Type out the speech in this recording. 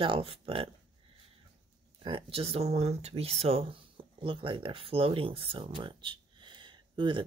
Shelf, but I just don't want them to be so, look like they're floating so much. Ooh, the